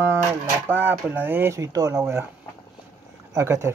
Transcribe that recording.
La papa, el aderezo y toda la hueá. Acá está el